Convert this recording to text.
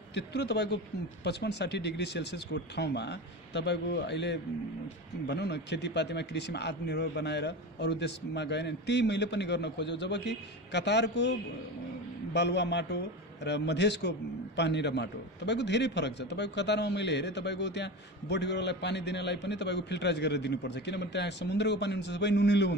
त्यत्रो तपाईँको 55-60 डिग्री सेल्सियसको ठाउँमा तपाईँको अहिले भनौँ न खेतीपातीमा कृषिमा आत्मनिर्भर बनाएर अरू देशमा गएन, त्यही मैले पनि गर्न खोजेँ। जबकि कतारको बालुवा माटो र मधेसको पानी र माटो तपाईँको धेरै फरक छ। तपाईँको कतारमा मैले हेरेँ, तपाईँको त्यहाँ बोट बिरुवालाई पानी दिनलाई पनि तपाईँको फिल्टराइज गरेर दिनुपर्छ, किनभने त्यहाँ समुद्रको पानी हुन्छ, सबै नुनिलो।